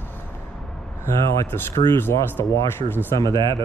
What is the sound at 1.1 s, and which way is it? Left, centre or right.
Speech, left.